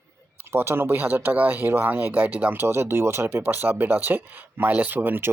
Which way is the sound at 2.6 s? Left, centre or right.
Right.